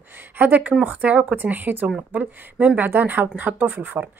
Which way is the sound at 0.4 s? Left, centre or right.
Right.